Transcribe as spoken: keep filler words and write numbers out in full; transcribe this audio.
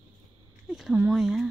Ik loop mooi, hè?